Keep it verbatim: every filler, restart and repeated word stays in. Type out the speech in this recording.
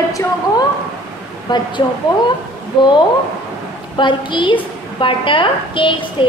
बच्चों को बच्चों को वो बर्कीज बटर केक्स।